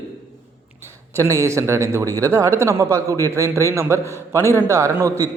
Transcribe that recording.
சென்னையை சென்றடைந்து விடுகிறது. அடுத்து நம்ம பார்க்கக்கூடிய ட்ரெயின் நம்பர் 12600.